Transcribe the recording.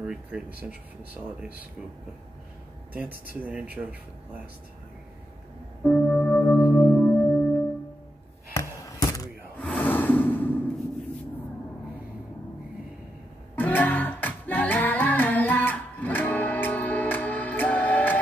Recreate this intro for the Soliday Scoop, but dance to the intro for the last time. Here we go. La la la la la.